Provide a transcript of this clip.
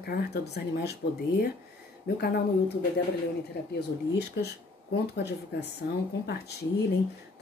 Carta dos Animais de Poder. Meu canal no YouTube é Débora Leone Terapias Holísticas. Conto com a divulgação, compartilhem.